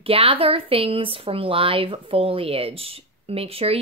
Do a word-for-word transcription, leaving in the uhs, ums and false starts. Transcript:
Gather things from live foliage. Make sure